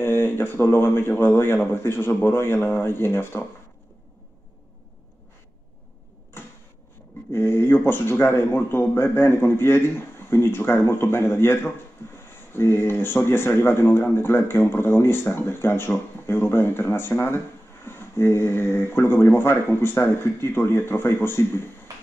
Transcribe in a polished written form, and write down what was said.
Γι' αυτό το λόγο είμαι και εγώ εδώ για να βοηθήσω όσο μπορώ για να γίνει αυτό. Io posso giocare molto bene con i piedi, quindi giocare molto bene da dietro. So di essere arrivato in un grande club che è un protagonista del calcio europeo e internazionale. Quello che vogliamo fare è conquistare più titoli e trofei possibili.